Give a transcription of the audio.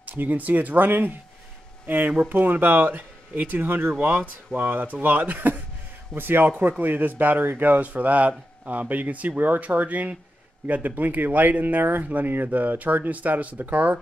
You can see it's running, and we're pulling about 1800 watts. Wow, that's a lot. We'll see how quickly this battery goes for that. But you can see we are charging. We got the blinky light in there, letting you the charging status of the car.